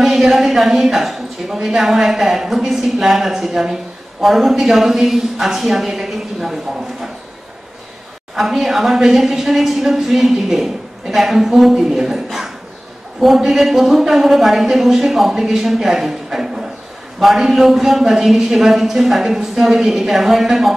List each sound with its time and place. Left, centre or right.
0.0 s a woman's voice: centre
8.4 s a woman's voice: centre
12.3 s a sound: centre
13.2 s a woman's voice: centre